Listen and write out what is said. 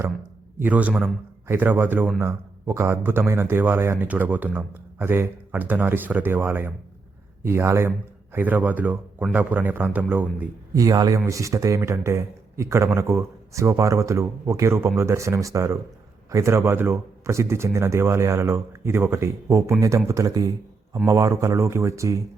ఈరోజు మనం హైదరాబాద్లో ఉన్న ఒక అద్భుతమైన దేవాలయాన్ని చూడబోతున్నాం. అదే అర్ధనారీశ్వర దేవాలయం. ఈ ఆలయం హైదరాబాద్లో కొండాపూర్ అనే ప్రాంతంలో ఉంది. ఈ ఆలయం విశిష్టత ఏమిటంటే ఇక్కడ మనకు శివపార్వతులు ఒకే రూపంలో దర్శనమిస్తారు. హైదరాబాద్లో ప్రసిద్ధి చెందిన దేవాలయాలలో ఇది ఒకటి. ఓ పుణ్య దంపతులకి అమ్మవారు కలలోకి వచ్చి